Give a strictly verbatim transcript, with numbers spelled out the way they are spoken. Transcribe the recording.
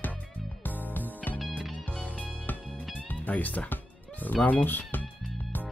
Ahí está. Salvamos.